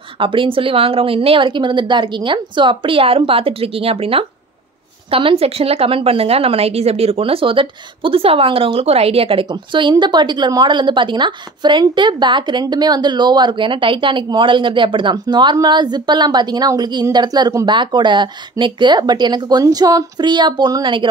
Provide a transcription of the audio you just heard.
அப்படின்னு சொல்லி வாங்குறவங்க இன்னைய வரைக்கும் இருந்துட்டு தான் இருக்கீங்க. ஸோ அப்படி யாரும் பார்த்துட்டு இருக்கீங்க அப்படின்னா கமெண்ட் செக்ஷனில் கமெண்ட் பண்ணுங்க நம்ம நைட்டிஸ் எப்படி இருக்கும்னு. ஸோ that புதுசாக வாங்குறவங்களுக்கு ஒரு ஐடியா கிடைக்கும். ஸோ இந்த பர்டிகுலர் மாடல் வந்து பார்த்தீங்கன்னா ஃப்ரண்ட்டு பேக் ரெண்டுமே வந்து லோவாக இருக்கும். ஏன்னா டைட்டானிக் மாடலுங்கிறதே அப்படி தான். நார்மலாக ஜிப்பெல்லாம் பார்த்தீங்கன்னா உங்களுக்கு இந்த இடத்துல இருக்கும் பேக்கோட நெக்கு. பட் எனக்கு கொஞ்சம் ஃப்ரீயாக போகணும்னு நினைக்கிறேன்.